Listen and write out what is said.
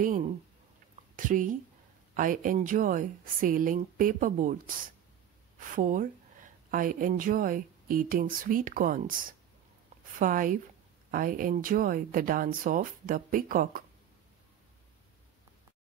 Rain. 3. I enjoy sailing paper boats. 4. I enjoy eating sweet corns. 5. I enjoy the dance of the peacock.